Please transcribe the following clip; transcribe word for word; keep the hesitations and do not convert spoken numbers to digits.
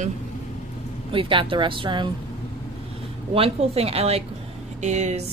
We've got the restroom. One cool thing I like is